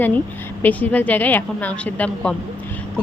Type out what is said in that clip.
জানি বেশিরভাগ জায়গায় এখন মাংসের দাম কম। তো।